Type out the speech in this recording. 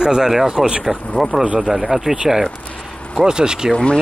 Сказали о косточках, вопрос задали, отвечаю. Косточки у меня.